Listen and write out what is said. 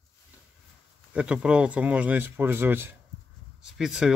Эту проволоку можно использовать спицы.